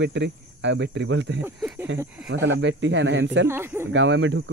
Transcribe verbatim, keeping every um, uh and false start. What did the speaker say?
Battery आ battery बोलते हैं मतलब बेटी है ना हेंसल गाँव में ढुक।